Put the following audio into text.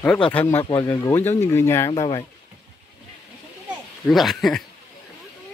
Rất là thân mật và gần gũi giống như người nhà chúng ta vậy. Đúng rồi.